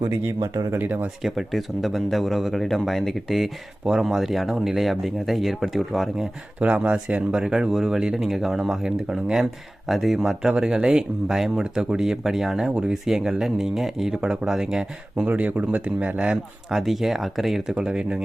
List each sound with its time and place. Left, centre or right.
0.1 s speech: right
1.2 s speech: centre
6.6 s speech: right; by 10.5 s centre
10.5 s speech: centre
15.3 s speech: right
16.1 s speech: centre
16.7 s speech: centre
17.7 s speech: centre